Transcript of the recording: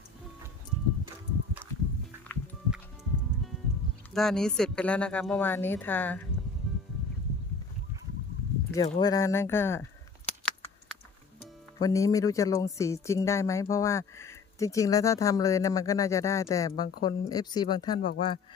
ด้านนี้เสร็จไปแล้วนะคะ เมื่อวานนี้ทา เดี๋ยวเวลานั้นก็ วันนี้ไม่รู้จะลงสีจริงได้ไหม เพราะว่าจริง ๆ แล้วถ้าทำเลยนะมันก็น่าจะได้แต่บางคน FC บางท่านบอกว่า